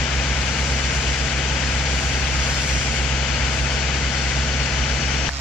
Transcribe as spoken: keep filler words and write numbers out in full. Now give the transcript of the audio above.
(no speech)